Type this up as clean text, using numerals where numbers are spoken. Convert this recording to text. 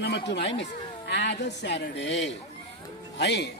Number 2 मा है miss, आज स्याटरडे है।